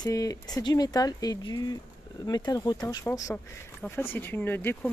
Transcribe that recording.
C'est du métal et du métal rotin, je pense. En fait, c'est une déco.